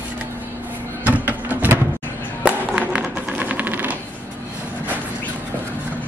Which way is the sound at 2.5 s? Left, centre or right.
Centre.